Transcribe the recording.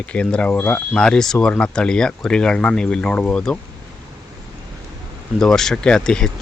ಕೇಂದ್ರ ಅವರ ನಾರಿ ಸುವರ್ಣ ತಳಿಯ ಕುರಿಗಳನ್ನ ನೀವು ಇಲ್ಲಿ ನೋಡ್ಬೋದು. ಒಂದು ವರ್ಷಕ್ಕೆ ಅತಿ ಹೆಚ್ಚು.